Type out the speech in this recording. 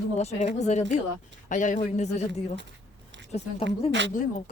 Думала, що я його зарядила, а я його і не зарядила. Щось він там блимав, блимав.